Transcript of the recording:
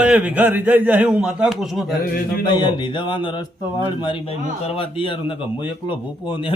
એ વિઘા રીજાઈ જાય હું માતા કુસુમ તારી. ભાઈ, આ લીધવાનો રસ્તો વાળ મારી ભાઈ, હું કરવા તૈયાર, નકર હું એકલો ભૂપો ને.